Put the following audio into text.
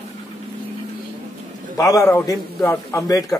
Baba Rao Bhimrao Ambedkar.